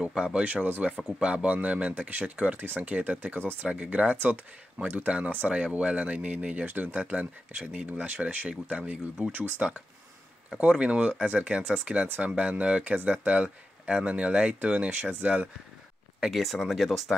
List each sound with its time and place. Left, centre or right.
0.0 s speech: centre
0.4 s speech: right
1.2 s speech: right
16.3 s speech: centre